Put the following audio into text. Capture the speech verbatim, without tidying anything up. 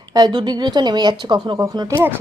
দু ডিগ্রি তো নেমে যাচ্ছে কখনো কখনো, ঠিক আছে।